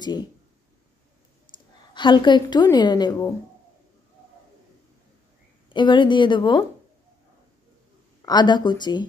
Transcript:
হালকা একটু নেড়ে নেব। এবারে দিয়ে দেব আদা কুচি।